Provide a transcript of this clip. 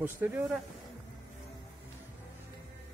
Posteriore.